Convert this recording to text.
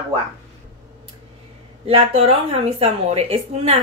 Agua. La toronja, mis amores, es una